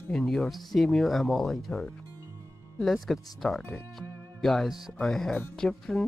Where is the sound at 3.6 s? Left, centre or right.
Left.